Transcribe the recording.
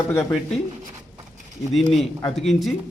పెట్టి దీన్ని అతికించి.